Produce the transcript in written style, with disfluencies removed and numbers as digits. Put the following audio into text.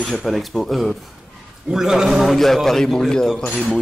Japan Expo. Ouh là là, Paris Manga, Paris Manga, Paris Manga.